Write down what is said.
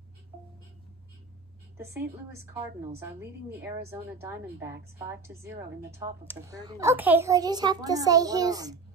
The St. Louis Cardinals are leading the Arizona Diamondbacks 5-0 in the top of the third inning. Okay, so I just have to say who's.